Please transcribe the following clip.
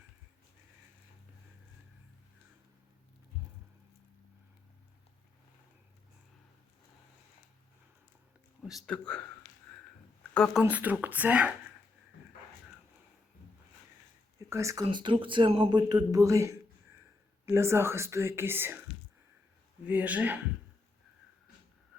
Ось така конструкція. Якась конструкція, мабуть, тут були для захисту якісь вежі.